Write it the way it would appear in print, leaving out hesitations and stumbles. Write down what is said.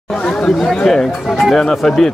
כן, לאנאלפבית.